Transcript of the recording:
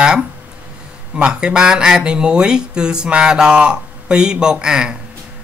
មបាទគេបាន f នៃ1គឺស្មើដល់2បូក a។